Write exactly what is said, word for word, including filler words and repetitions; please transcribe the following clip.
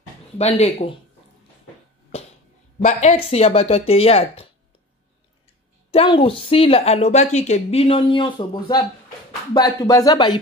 Bandeko, ba ex ya bato ya théâtre, ntango Sila alobaki ke bino nyonso boza bato baza ba.